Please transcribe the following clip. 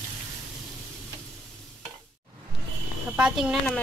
இப்போ பார்த்தீங்கன்னா நம்ம